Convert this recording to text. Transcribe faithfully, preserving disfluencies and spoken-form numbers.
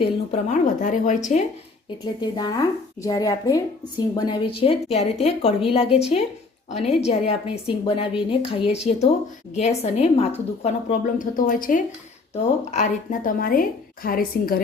તેલનું પ્રમાણ વધારે હોય છે, એટલે તે દાણા જ્યારે આપણે સિંગ બનાવીએ છીએ ત્યારે તે કડવી લાગે છે અને જ્યારે આપણે સિંગ બનાવીને ખાઈએ છીએ તો ગેસ અને માથું દુખવાનો પ્રોબ્લેમ થતો હોય છે. તો આ રીતના તમારે ખારી સિંગ ઘરે.